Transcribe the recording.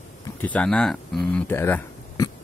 Di sana daerah.